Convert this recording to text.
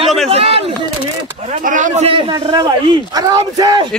लो मेरे से। आराम से भाई, आराम से।